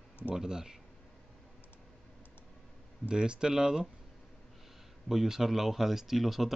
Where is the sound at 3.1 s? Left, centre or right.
Centre.